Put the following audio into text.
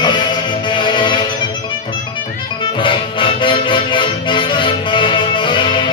(no speech)